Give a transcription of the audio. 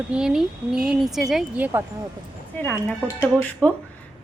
নিয়ে নিই, নিয়ে নিচে যাই, গিয়ে কথা হবে। রান্না করতে বসবো।